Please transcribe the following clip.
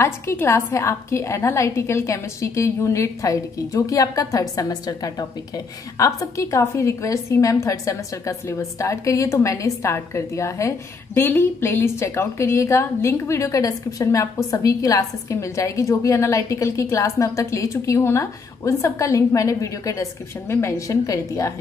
आज की क्लास है आपकी एनालिटिकल केमिस्ट्री के यूनिट थर्ड की, जो कि आपका थर्ड सेमेस्टर का टॉपिक है। आप सबकी काफी रिक्वेस्ट थी ma'am third semester का सिलेबस स्टार्ट करिए, तो मैंने स्टार्ट कर दिया है। Daily playlist checkout करिएगा, लिंक वीडियो के डिस्क्रिप्शन में आपको सभी क्लासेस के मिल जाएगी। जो भी एनालिटिकल की क्लास मैं अब तक ले चुकी हूँ ना, उन सब का लिंक मैंने वीडियो के डिस्क्रिप्शन में मेंशन कर दिया है।